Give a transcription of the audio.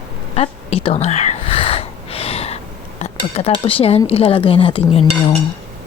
At ito na. At pagkatapos yan, ilalagay natin yun yung